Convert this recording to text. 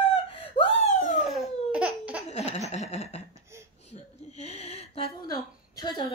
大風道吹走咗。